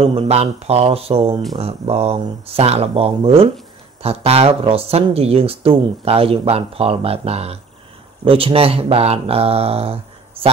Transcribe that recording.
មិនបានផលសូមបងសាកល្បងមើលថាតើប្រសិនជាយើងស្ទូងតើយើងបានផលបែបណា។ ដូច្នេះបាទ។